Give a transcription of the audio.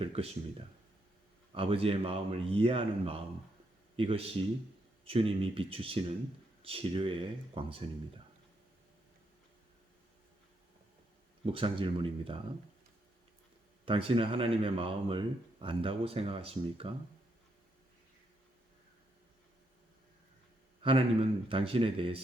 될 것입니다. 아버지의 마음을 이해하는 마음, 이것이 주님이 비추시는 치료의 광선입니다. 묵상 질문입니다. 당신은 하나님의 마음을 안다고 생각하십니까? 하나님은 당신에 대해서